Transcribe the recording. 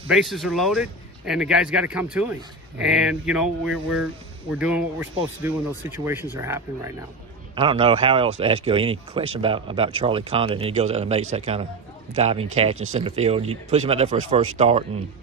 Bases are loaded, and the guy's got to come to him. And, you know, we're doing what we're supposed to do when those situations are happening right now. I don't know how else to ask you any question about Charlie Condon. He goes out and makes that kind of diving catch in center field. You push him out there for his first start, and